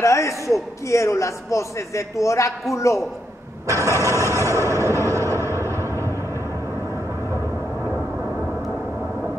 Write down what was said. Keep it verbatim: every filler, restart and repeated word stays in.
Para eso quiero las voces de tu oráculo.